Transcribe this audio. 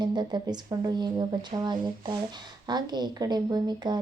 ತಪ್ಪಿಸಿಕೊಂಡು ಹೇಗೋ ಬಚಾವಾಗಿರ್ತಾಳೆ. ಹಾಗೆ ಈ ಕಡೆ ಭೂಮಿಕಾ.